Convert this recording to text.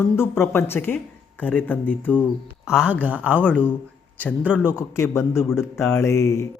ಒಂದು ಪ್ರಪಂಚಕ್ಕೆ ಕರೆತಂದಿತು. ಆಗ ಅವಳು ಚಂದ್ರಲೋಕಕ್ಕೆ ಬಂದು ಬಿಡುತ್ತಾಳೆ.